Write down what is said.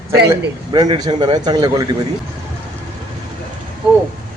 चांगल्या ब्रँडेड शेंगदाणा आहे, चांगल्या क्वालिटीमध्ये. हो.